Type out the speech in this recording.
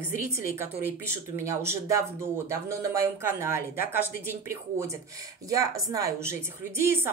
Зрителей, которые пишут у меня уже давно, давно на моем канале, да, каждый день приходят. Я знаю уже этих людей, со